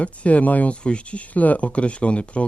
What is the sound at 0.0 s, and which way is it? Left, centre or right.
Speech, left.